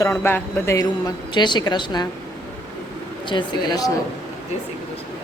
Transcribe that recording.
ત્રણ બા બધા રૂમમાં. જય શ્રી કૃષ્ણ, જય શ્રી કૃષ્ણ. જય શ્રી કૃષ્ણ.